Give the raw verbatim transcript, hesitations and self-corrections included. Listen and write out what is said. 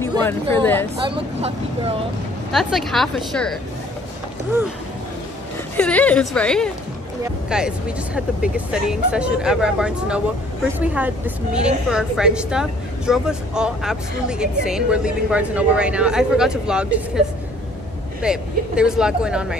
One for this. I'm a cocky girl. That's like half a shirt. It is, right? Yeah. Guys, we just had the biggest studying session ever at Barnes and Noble. First, we had this meeting for our French stuff. Drove us all absolutely insane. We're leaving Barnes and Noble right now. I forgot to vlog just because, babe, there was a lot going on right